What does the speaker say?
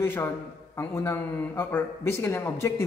Ang unang, or basically ang objective.